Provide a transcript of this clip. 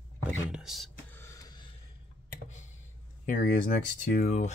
Bananas. Here he is next to